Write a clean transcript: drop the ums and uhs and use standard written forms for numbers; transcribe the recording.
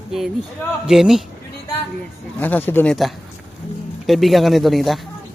Jenny. Jenny. Yes, sir. Nasaan si Donita? Kaibigan ka ni Donita?